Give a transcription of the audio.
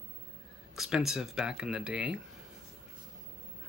Expensive back in the day.